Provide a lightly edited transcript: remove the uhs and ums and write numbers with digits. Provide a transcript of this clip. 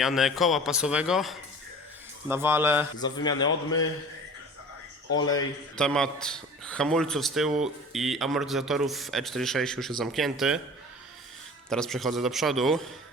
Wymianę koła pasowego na wale, za wymianę odmy, olej. Temat hamulców z tyłu i amortyzatorów E46 już jest zamknięty. Teraz przechodzę do przodu.